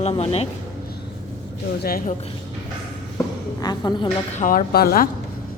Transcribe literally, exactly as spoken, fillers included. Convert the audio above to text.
অনেক। তো যাই হোক, এখন হলো খাওয়ার পালা।